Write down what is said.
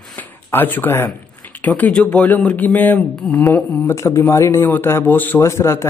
आ चुका है। क्योंकि जो बॉयलर मुर्गी में मतलब बीमारी नहीं होता है, बहुत स्वस्थ रहता।